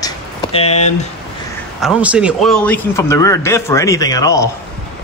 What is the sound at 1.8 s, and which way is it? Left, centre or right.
A man's voice, centre.